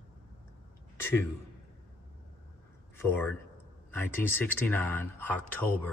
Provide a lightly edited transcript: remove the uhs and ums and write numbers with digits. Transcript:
2 Ford 1969 October.